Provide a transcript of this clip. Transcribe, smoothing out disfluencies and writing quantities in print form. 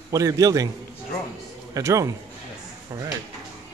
What are you building? Drones. A drone? Yes. All right.